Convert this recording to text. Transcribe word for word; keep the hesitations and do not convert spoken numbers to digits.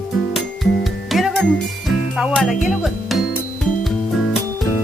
घे लवकर, पाहू आला, घे लवकर.